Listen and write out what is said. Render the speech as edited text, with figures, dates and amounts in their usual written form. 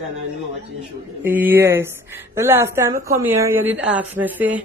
Yes. The last time I come here, you did ask me for.